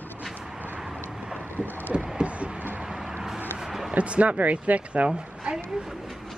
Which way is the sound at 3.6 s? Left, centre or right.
Centre.